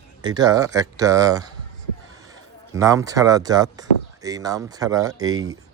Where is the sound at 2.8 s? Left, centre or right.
Centre.